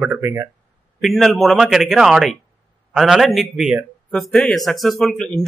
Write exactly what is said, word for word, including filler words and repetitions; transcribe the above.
கேள்விப்பட்டிருப்பீங்க. பின்னல் மூலமா கிடைக்கிற ஆடை, அதனால knit wear. Fifth, successful.